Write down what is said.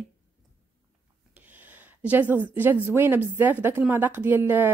جات زوينة بزاف داك المذاق ديال.